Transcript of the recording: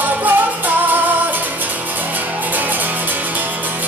Вот так.